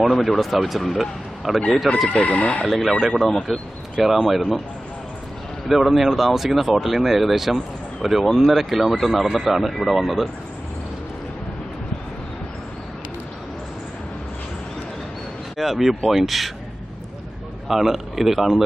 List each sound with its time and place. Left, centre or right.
0.0 s speech: centre
2.0 s chicken: left
2.6 s speech: centre
5.6 s speech: centre
15.5 s speech: centre
17.7 s speech: centre